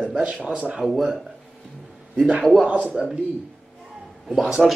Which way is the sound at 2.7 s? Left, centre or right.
Right.